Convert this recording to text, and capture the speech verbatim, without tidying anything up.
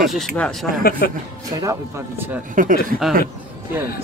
I was just about to say, I'm fed up with bloody turkey. Um, yeah.